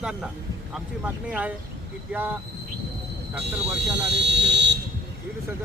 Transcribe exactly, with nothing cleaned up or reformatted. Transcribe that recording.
त्यांना आमची मागणी आहे की त्या डॉक्टर वर्षा लाडे तिथे सिव्हिल सर्जन.